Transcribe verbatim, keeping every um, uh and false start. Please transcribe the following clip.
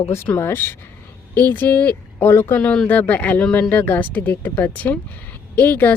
August মাস। এই যে অলকানন্দা বা অ্যালোম্যান্ডা গাছটি দেখতে পাচ্ছেন, এই গাছ।